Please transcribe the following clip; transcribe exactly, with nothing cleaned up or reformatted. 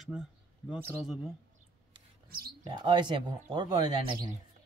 نه بیا ترازه بیا. نه آیسه قربان در نکنه.